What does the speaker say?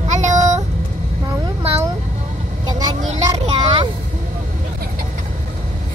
Halo, mau jangan ngiler ya.